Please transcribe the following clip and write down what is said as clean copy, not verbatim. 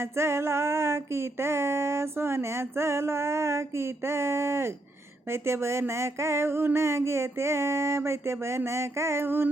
सोन्याचं लॉकीट, सोन्याचं लॉकीट, बैते बन काय ऊन घेते, बैते बन काय ऊन.